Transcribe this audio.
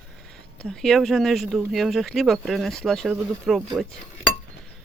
Так, я вже не жду, я вже хліба принесла, зараз буду пробувати.